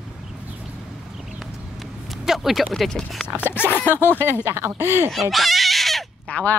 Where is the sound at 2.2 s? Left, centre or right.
Centre.